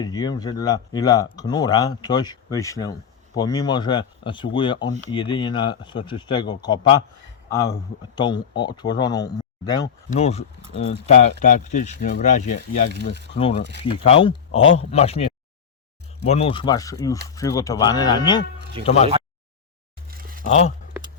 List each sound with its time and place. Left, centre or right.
0.0 s speech: centre
12.9 s speech: right
13.3 s speech: centre
18.8 s speech: centre
20.1 s a sound: right
20.5 s speech: centre